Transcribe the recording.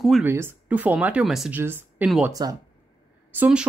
Cool ways to format your messages in WhatsApp. So I'm